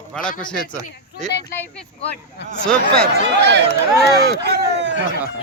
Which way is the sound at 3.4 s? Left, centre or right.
Right.